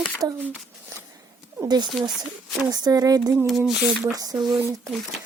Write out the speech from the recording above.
Там десь на середині він же в Барселоні там.